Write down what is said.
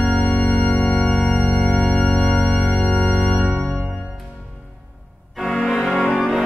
(no speech)